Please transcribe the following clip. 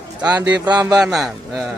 Candi Prambanan. Nah.